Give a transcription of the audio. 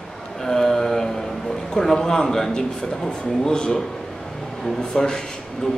Ikoranabuhanga njye mbifata nk'urufunguzo rugufasha.